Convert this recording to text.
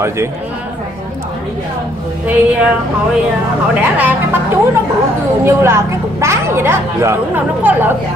Chị? Thì hồi đẻ ra cái bắp chuối nó bự như là cái cục đá vậy đó. Dạ. Tưởng đâu nó có lực.